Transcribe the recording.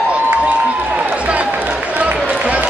St. Petersburg, Steinfeld, Strawberry.